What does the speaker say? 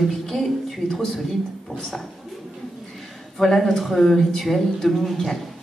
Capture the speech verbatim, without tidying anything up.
Répliqué, tu es trop solide pour ça. Voilà notre rituel dominical.